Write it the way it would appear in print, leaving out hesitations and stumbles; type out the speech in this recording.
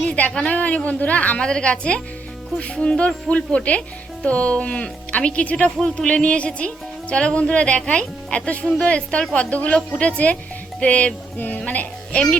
জিনিস দেখানোই হয়নি বন্ধুরা, আমাদের গাছে খুব সুন্দর ফুল ফোটে। তো আমি কিছুটা ফুল তুলে নিয়ে এসেছি, চলো বন্ধুরা দেখাই। এত সুন্দর স্থল পদ্মগুলো ফুটেছে, মানে এমনি।